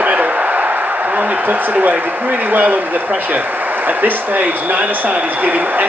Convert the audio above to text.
Middle. Calmly puts it away, did really well under the pressure. At this stage, neither side is giving any.